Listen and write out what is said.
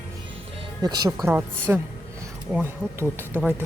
Якщо вкратце. Ой, отут. Давайте.